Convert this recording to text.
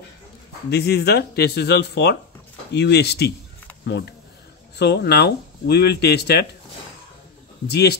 This is the test result for UST mode. So now we will test at GST.